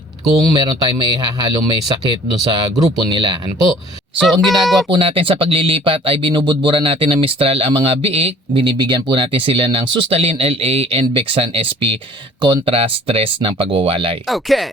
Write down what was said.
Kung meron tayong maihahalo may sakit dun sa grupo nila. Ano po? So ang ginagawa po natin sa paglilipat ay binubudburan natin ng Mistral ang mga biik. Binibigyan po natin sila ng Sustalin LA and Bexan SP kontra stress ng pagwawalay. Okay.